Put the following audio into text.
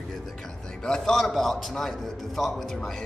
Good, that kind of thing. But I thought about tonight, the thought went through my head.